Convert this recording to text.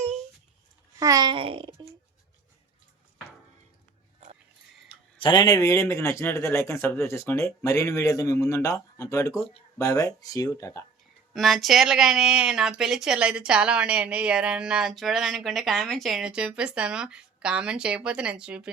Hi. సరే అండి, video మీకు నచ్చినట్లయితే like and subscribe చేసుకోండి. మరిన్ని వీడియోలతో మేము ముందుంటాం. అంతవరకు bye bye, see you, tata. నా చీరలు కానీ నా పెళ్లి చీరలు అయితే చాలా ఉన్నాయండి. ఎవరన్నా చూడాలనుకుంటే కామెంట్ చేయండి, చూపిస్తాను. కామెంట్ చేయకపోతే నేను చూపి.